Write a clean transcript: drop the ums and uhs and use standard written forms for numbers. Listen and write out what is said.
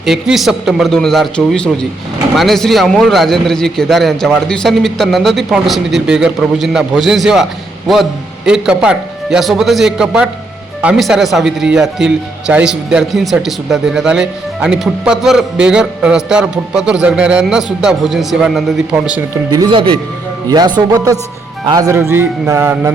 21 September 2024 रोजी मान्यश्री अमोल राजेंद्रजी केदार यांच्या वाढदिवसानिमित्त नंदादीप फाउंडेशन येथील बेघर प्रभूजींना भोजन सेवा व एक कपाट, यासोबतच एक कपाट आम्ही साऱ्या सावित्री यातील 40 विद्यार्थ्यांसाठी सुद्धा देण्यात आले आणि फुटपाथवर बेघर रस्त्यावर फुटपाथवर जगणाऱ्यांना सुद्धा भोजन सेवा नंदादीप फाउंडेशन येथून दिली जाते. यासोबतच आज रोजी.